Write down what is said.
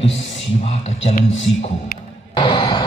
तो सेवा का चलन सीखो।